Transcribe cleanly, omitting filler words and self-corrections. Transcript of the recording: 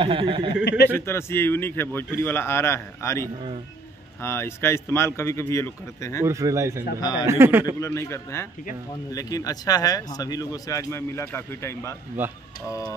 उसी तरह से ये यूनिक है, भोजपुरी वाला आरा है, आरी है। हाँ, इसका इस्तेमाल कभी कभी ये लोग करते हैं। उर्फ रिलाई सेंटर। हाँ, रेगुलर नहीं करते हैं, ठीक है, लेकिन अच्छा है। सभी लोगों से आज मैं मिला काफ़ी टाइम बाद। वाह। और।